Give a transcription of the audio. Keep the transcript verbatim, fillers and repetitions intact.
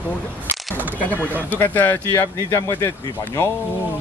Tekan siapa? Itu kata si Nizam kata, eh, banyak.